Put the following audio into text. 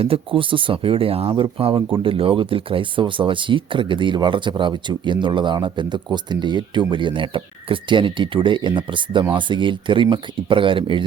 പെന്തക്കോസ്ത് സഭയുടെ ആവിർഭാവം കൊണ്ട് ലോകത്തിൽ ക്രൈസ്തവ സഭ ശീഘ്രഗതിയിൽ വളർച്ച പ്രാപിച്ചു എന്നുള്ളതാണ് പെന്തക്കോസ്തിന്റെ ഏറ്റവും വലിയ നേട്ടം. ക്രിസ്ത്യാനിറ്റി ടുഡേ എന്ന പ്രസിദ്ധ മാസികയിൽ ടെറിമക് ഇപ്രകാരം എഴുതി.